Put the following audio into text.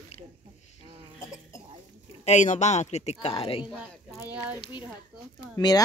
Ey, nos van a criticar, ey. Ha llegado el virus a todos. Mira.